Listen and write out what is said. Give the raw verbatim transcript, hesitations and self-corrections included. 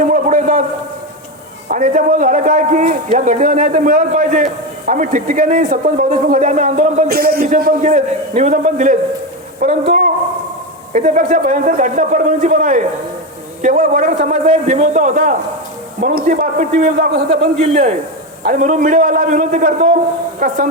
पुढे येतात आणि याच्यामुळे झालं काय की या घटनेला न्याय तर मिळालाच पाहिजे. आम्ही ठिकठिकाणी सरपंच भाऊ देशमुखसाठी आम्ही आंदोलन पण केले, निषेध पण केले, निवेदन पण दिलेत, परंतु याच्यापेक्षा भयंकर घटना परभणीची पण आहे. केवळ वडार समाजाचा एक भीमयोद्धा होता म्हणून ती बातमी टीव्हीवर दाखवून सध्या बंद केली आहे. आणि म्हणून मीडियावाला विनंती करतो का.